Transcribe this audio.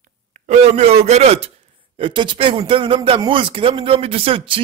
Ô, meu garoto, eu tô te perguntando o nome da música, não o nome do seu tio.